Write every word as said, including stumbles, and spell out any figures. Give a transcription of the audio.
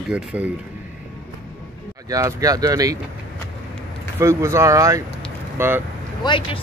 Good food. All right, guys, we got done eating. Food was all right, but Waitress.